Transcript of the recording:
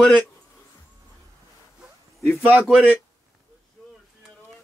With it. You fuck with it.